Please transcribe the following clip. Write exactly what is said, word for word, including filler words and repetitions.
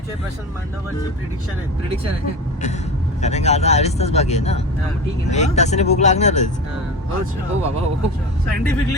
Prashant मांडवकरचे prediction आहे. Prediction आहे. कारण का आता अडीच तास बाकी आहे ना. हा, ठीक आहे ना. एक तासाने भूक लागणारच. हा, हो हो बाबा हो. सायंटिफिकली.